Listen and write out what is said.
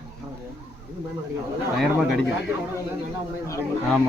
பயங்கரமாக கடிக்கும். ஆமாம்.